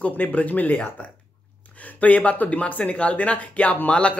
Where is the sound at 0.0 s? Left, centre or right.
Left.